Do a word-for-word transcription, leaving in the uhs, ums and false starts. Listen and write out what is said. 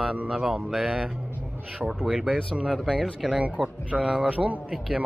En vanlig short wheelbase, som det heter på engelsk, eller en kort eh, versjon. Ikke.